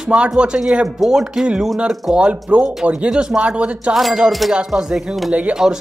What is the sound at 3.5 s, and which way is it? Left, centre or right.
Speech, right.